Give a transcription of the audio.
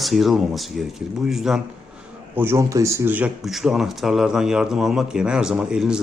Sıyrılmaması gerekir. Bu yüzden o contayı sıyıracak güçlü anahtarlardan yardım almak yerine her zaman elinizle